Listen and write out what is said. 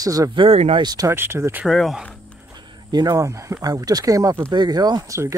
This is a very nice touch to the trail. You know, I just came up a big hill, so